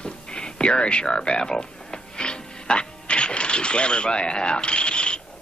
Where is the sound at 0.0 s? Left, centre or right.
Left.